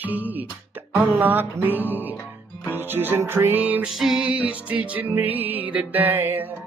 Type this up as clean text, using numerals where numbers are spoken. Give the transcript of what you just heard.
Key to unlock me. Peaches and cream, she's teaching me to dance.